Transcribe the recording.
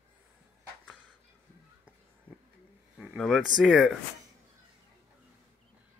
Now let's see it.